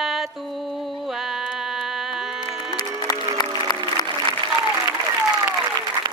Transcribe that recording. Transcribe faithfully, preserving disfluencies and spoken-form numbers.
Atua.